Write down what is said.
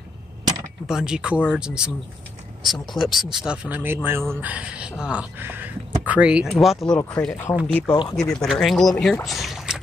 Bungee cords and some clips and stuff, and I made my own crate. I bought the little crate at Home Depot. I'll give you a better angle of it here.